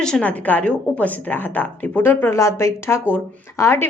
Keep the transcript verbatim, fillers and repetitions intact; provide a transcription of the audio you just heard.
અધિકારીઓ ઉપસ્થિત રહ્યા હતા. Reporter Prahladbhai Thakor, RTV.